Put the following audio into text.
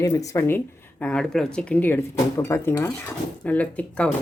Mix பண்ணி அடுப்பில் வச்சு கிண்டி எடுத்துட்டேன். இப்போ பார்த்தீங்கன்னா நல்லா திக்காக.